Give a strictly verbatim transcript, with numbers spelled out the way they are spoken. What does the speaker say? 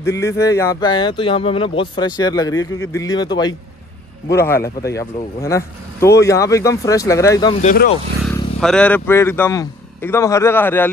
दिल्ली से यहाँ पे आए हैं तो यहाँ पे हमें ना बहुत फ्रेश एयर लग रही है, क्योंकि दिल्ली में तो भाई बुरा हाल है, पता ही आप लोगों को, है ना। तो यहाँ पे एकदम फ्रेश लग रहा है एकदम, देख रहे हो हरे हरे पेड़, एकदम एकदम हर जगह हरियाली।